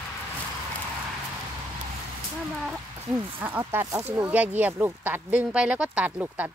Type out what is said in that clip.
เอาตัด เอาสิลูก อย่าเหยียบลูก ตัด ดึงไปแล้วก็ตัดลูก ตัด